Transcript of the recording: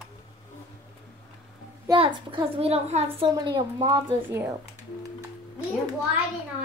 Yeah, it's because we don't have so many mobs as you. We widen.